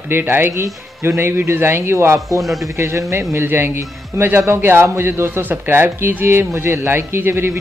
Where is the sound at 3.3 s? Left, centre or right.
Right.